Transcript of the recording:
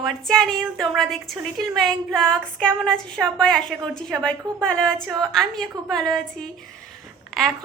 Our channel. তোমরা দেখছো little Mayank vlogs. কেমন আছো সবাই? আশা করছি সবাই খুব ভালো আছো। আমিও খুব ভালো আছি। এখন।